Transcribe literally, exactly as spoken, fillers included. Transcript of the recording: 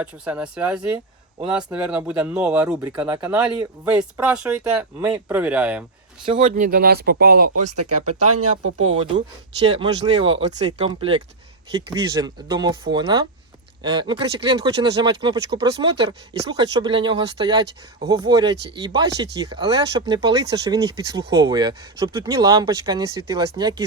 Бачу, все на связі. У нас, мабуть, буде нова рубрика на каналі. Ви спрашуєте, ми провіряємо. Сьогодні до нас попало ось таке питання по поводу, чи можливо оцей комплект Hikvision домофона. Е, Ну, коротше, клієнт хоче нажимати кнопочку просмотр і слухати, що біля нього стоять, говорять і бачить їх, але щоб не палиться, що він їх підслуховує. Щоб тут ні лампочка не світилась, ніякі.